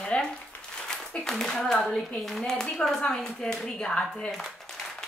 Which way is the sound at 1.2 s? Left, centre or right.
Centre.